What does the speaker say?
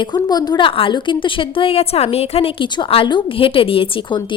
দেখুন বন্ধুরা, আলু কিন্তু সেদ্ধ হয়ে গেছে। আমি এখানে কিছু আলু ঘেঁটে দিয়েছি খুন্তি।